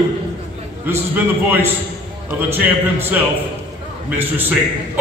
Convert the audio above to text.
This has been the voice of the champ himself, Mr. Satan.